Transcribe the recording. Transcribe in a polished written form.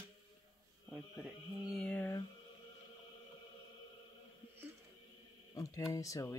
We put it here. Okay, so we